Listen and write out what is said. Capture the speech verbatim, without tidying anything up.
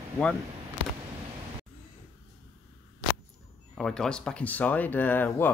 One. All right guys, back inside. Uh, well,